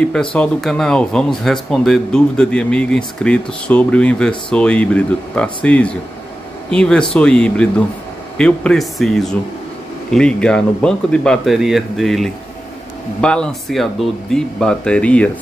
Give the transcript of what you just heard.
E pessoal do canal, vamos responder dúvida de amigo inscrito sobre o inversor híbrido. Tarcísio, inversor híbrido, eu preciso ligar no banco de baterias dele balanceador de baterias?